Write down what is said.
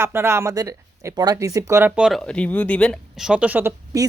আপনারা আমাদের এই প্রোডাক্ট রিসিভ করার পর রিভিউ দিবেন। শত শত পিস।